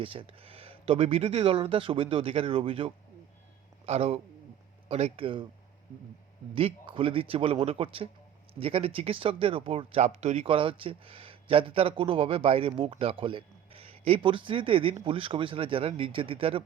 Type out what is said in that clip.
দিয়েছেন। তবে বিরোধী দলনেতা শুভেন্দু অধিকারীর অভিযোগ আরও অনেক দিক খুলে দিচ্ছে বলে মনে করছে, যেখানে চিকিৎসকদের ওপর চাপ তৈরি করা হচ্ছে যাতে তারা কোনোভাবে বাইরে মুখ না খোলেন। এই পরিস্থিতিতে এদিন পুলিশ কমিশনার জানান, নির্যাতিতার